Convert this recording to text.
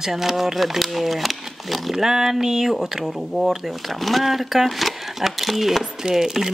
Bronceador de Milani, otro rubor de otra marca. Aquí Il.